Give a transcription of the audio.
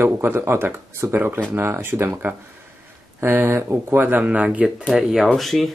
Układ, o tak, super oklejona siódemka. Układam na GT i Yaoshi.